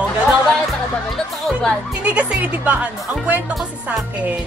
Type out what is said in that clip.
Ganon. Oh, bakit nakadamit? Totoo ba? Hindi kasi, di ba ano, ang kwento kasi sa akin,